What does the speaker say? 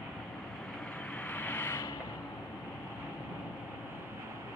(no speech)